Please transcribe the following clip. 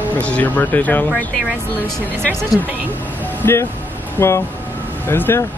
This is your birthday challenge? Birthday resolution. Is there such a thing? Yeah. Well, is there?